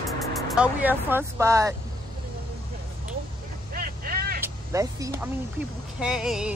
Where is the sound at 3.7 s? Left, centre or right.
Right.